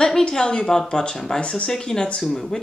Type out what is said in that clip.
Let me tell you about Botchan by Soseki Natsume, which